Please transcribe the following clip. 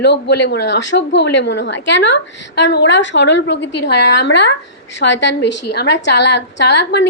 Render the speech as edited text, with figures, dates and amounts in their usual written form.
লোক বলে মনে হয়, অসভ্য বলে মনে হয়। কেন? কারণ ওরা সরল প্রকৃতির হয় আর আমরা শয়তান বেশি, আমরা চালাক। চালাক মানে।